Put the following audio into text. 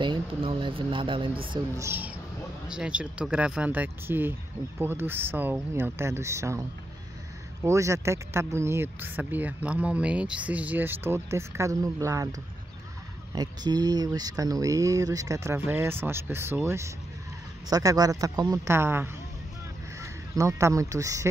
Tempo, não leve nada além do seu lixo. Gente, eu tô gravando aqui o pôr do sol em Alter do Chão. Hoje até que tá bonito, sabia? Normalmente esses dias todos tem ficado nublado. Aqui os canoeiros que atravessam as pessoas. Só que agora tá como tá, não tá muito cheio.